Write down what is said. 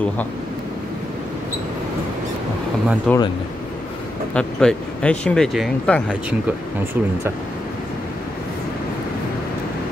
5号，还蛮多人的。台北新北捷运淡海轻轨红树林站。